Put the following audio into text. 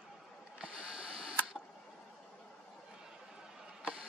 (no speech)